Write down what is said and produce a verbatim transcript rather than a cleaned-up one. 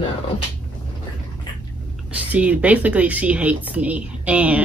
No. She basically, she hates me, and.